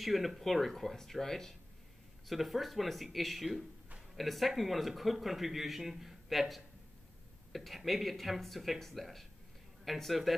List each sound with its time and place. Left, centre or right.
0.0 s a man's voice: centre